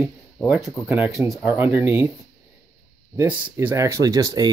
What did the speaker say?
Electrical connections are underneath. This is actually just a